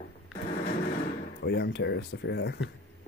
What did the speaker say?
Oh yeah, I'm terrorist, I forgot.